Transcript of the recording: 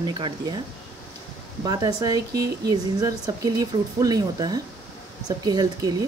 हमने काट दिया है। बात ऐसा है कि ये जिंजर सबके लिए फ्रूटफुल नहीं होता है, सबके हेल्थ के लिए।